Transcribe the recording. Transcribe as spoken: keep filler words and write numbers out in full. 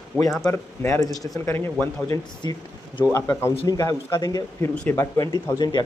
वो यहाँ पर नया रजिस्ट्रेशन करेंगे, one thousand seat जो आपका काउंसलिंग का है उसका देंगे, फिर उसके बाद ट्वेंटी थाउजेंड या।